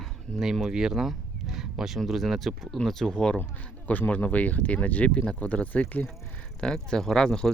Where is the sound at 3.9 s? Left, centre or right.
Left.